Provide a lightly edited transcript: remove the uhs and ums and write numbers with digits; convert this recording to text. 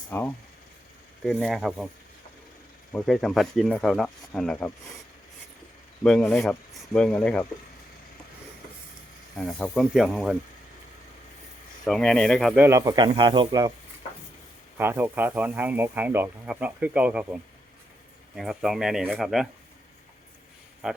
เอา ตื่นแน่ครับผม บ่เคยสัมผัสกินนะครับเนาะ นั่นแหละครับ เบิ่งกันเลยครับ เบิ่งกันเลยครับ นั่นแหละครับ ความเชื่องของเพิ่น สองแม่นี่นะครับเด้อ รับประกันขาทกแล้ว ขาทกขาถอนหางหมกหางดอกนะครับเนาะ คือเก่าครับผม นี่ครับ สองแม่นี่นะครับเด้อ ขา